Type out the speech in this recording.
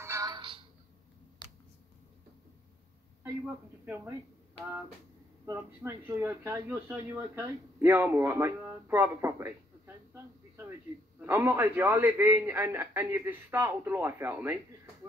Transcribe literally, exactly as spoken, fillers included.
You're welcome to film me, um, but I'm just making sure you're okay. You're saying you're okay? Yeah, I'm alright, mate. Um, Private property. Okay, don't be so edgy. I'm not edgy. I live in, and, and you've just startled the life out of me.